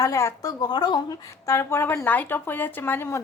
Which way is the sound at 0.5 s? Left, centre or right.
Left.